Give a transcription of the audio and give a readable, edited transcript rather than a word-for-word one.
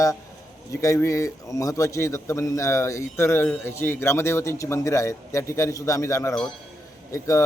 जी काही महत्त्वाची दत्त इतर ह्याची ग्रामदेवतेंची मंदिरं आहेत त्या ठिकाणीसुद्धा आम्ही जाणार आहोत. एक.